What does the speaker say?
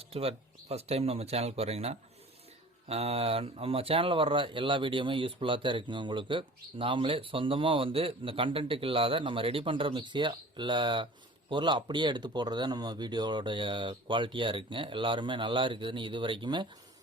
First time நம்ம சேனலுக்கு வர்றீங்கன்னா, நம்ம சேனலில் வர்ற எல்லா வீடியோவுமே யூஸ்ஃபுல்லாக தான் இருக்குங்க உங்களுக்கு. நாமளே சொந்தமாக வந்து இந்த கண்டென்ட்டுக்கு இல்லாத நம்ம ரெடி பண்ணுற மிக்சியை இல்லை பொருளை அப்படியே எடுத்து போடுறத நம்ம வீடியோடைய குவாலிட்டியாக இருக்குங்க. எல்லாருமே நல்லா இருக்குதுன்னு இது வரைக்குமே.